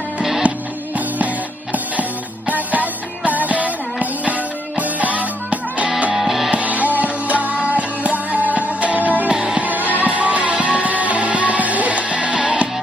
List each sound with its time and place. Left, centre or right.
0.9 s music: right
6.1 s music: centre
6.5 s music: right
9.3 s music: centre
9.6 s music: right